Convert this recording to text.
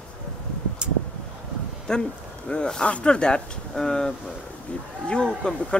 Then after that, you.